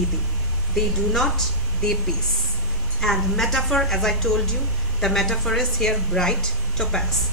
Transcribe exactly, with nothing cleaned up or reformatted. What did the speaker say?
They do not, they pace. And metaphor, as I told you, the metaphor is here bright topaz.